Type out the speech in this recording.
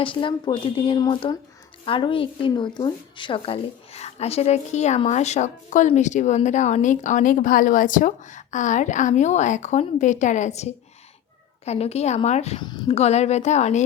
আসলাম প্রতিদিনের মতন আরও একটি নতুন সকালে। আশা রাখি আমার সকল মিষ্টি বন্ধুরা অনেক অনেক ভালো আছো, আর আমিও এখন বেটার আছি, কেন কি আমার গলার ব্যথা অনেক।